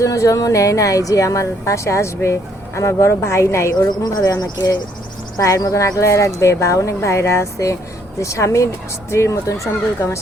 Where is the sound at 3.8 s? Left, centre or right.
Left.